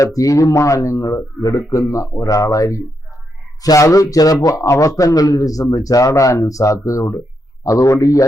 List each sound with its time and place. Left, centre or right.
0.0 s a man's voice: left